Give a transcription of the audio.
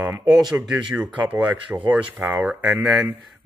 Also gives you a couple extra horsepower. And then